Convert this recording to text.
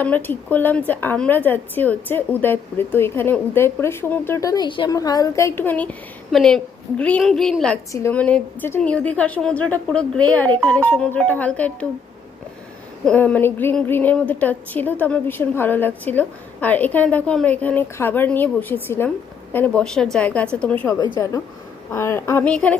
আমরা ঠিক করলাম যে আমরা যাচ্ছি হচ্ছে উদয়পুরে। তো এখানে উদয়পুরের সমুদ্রটা না এসে আমার হালকা একটুখানি মানে গ্রিন গ্রিন লাগছিল, মানে যেটা নিউ দীঘার সমুদ্রটা পুরো গ্রে, আর এখানে সমুদ্রটা হালকা একটু মানে গ্রিন গ্রিনের মধ্যে টাচ ছিল, তো আমার ভীষণ ভালো লাগছিল। আর এখানে দেখো আমরা এখানে খাবার নিয়ে বসেছিলাম, এখানে বসার জায়গা আছে, তোমরা সবাই জানো। আর আমি এখানে